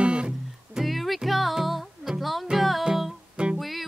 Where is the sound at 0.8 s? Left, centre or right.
Centre.